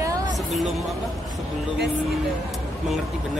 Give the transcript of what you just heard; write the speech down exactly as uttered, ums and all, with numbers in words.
Sebelum apa? Sebelum mengerti benar.